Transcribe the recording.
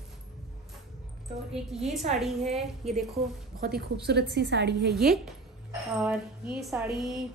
तो एक ये साड़ी है, ये देखो बहुत ही खूबसूरत सी साड़ी है ये। और ये साड़ी